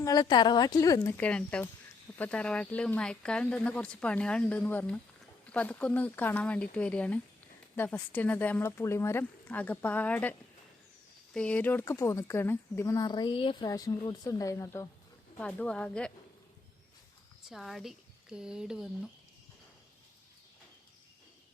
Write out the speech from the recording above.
ഞങ്ങൾ തറവാട്ടിൽ വന്നിക്കണം കേട്ടോ. അപ്പോൾ തറവാട്ടിൽ മഴക്കാലം തന്ന കുറച്ച് പണികളുണ്ടെന്ന് പറഞ്ഞു. അപ്പോൾ അതൊക്കെ ഒന്ന് കാണാൻ വേണ്ടിയിട്ട് വരികയാണ്. ഇതാ ഫസ്റ്റ് തന്നെ നമ്മളെ പുളിമരം അകപ്പാട് പേരോടുക്ക് പോന്നിക്കാണ്. ഇതിമ്മ നിറയെ ഫ്രാഷൻ ഫ്രൂട്ട്സ് ഉണ്ടായിരുന്നു കേട്ടോ. അപ്പോൾ അതും ആകെ ചാടി കേട് വന്നു.